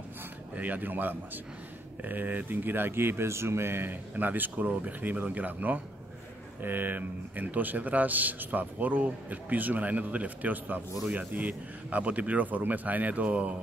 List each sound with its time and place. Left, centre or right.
0.6 s a man's voice: right
3.9 s a man's voice: right